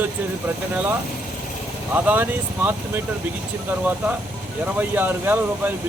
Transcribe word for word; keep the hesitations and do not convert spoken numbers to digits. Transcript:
వచ్చేది ప్రతి నెల. అదానీ స్మార్ట్ మీటర్ బిగించిన తర్వాత ఇరవై ఆరు వేల రూపాయలు.